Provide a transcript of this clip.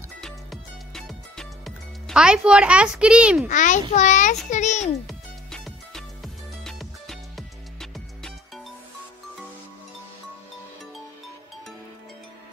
I for ice cream. I for ice cream.